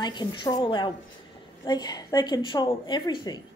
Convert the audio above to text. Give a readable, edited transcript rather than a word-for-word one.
They control everything.